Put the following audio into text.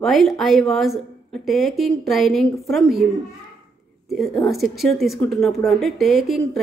While I was taking training from him, శిక్షణ తీసుకుంటున్నప్పుడు అంటే టేకింగ్.